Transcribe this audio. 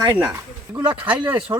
খায় না, এগুলো খাইলে শরীর।